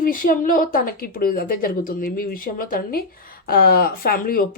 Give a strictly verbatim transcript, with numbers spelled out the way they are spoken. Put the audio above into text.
విషయంలో తనకి ఇప్పుడు అదే జరుగుతుంది. మీ విషయంలో తనని ఫ్యామిలీ.